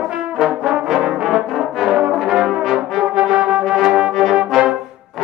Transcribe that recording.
(no speech)